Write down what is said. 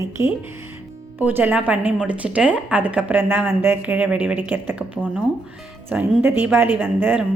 அன்றைக்கி பூஜைலாம் பண்ணி முடிச்சுட்டு அதுக்கப்புறம் தான் வந்து கீழே வெடி வெடிக்கிறதுக்கு போகணும். ஸோ இந்த தீபாவளி வந்து ரொம்ப